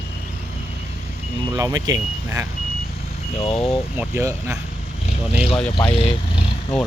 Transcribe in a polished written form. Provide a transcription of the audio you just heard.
เราไม่เก่งนะฮะ เดี๋ยวหมดเยอะนะ ตัวนี้ก็จะไป นู่น